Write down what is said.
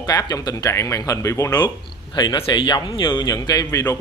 Cáp trong tình trạng màn hình bị vô nước thì nó sẽ giống như những cái video.